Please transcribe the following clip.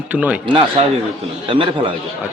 মৃত্যু নয়? না, স্বাভাবিক মৃত্যু নয়, এটা মেরে ফেলা হয়েছে।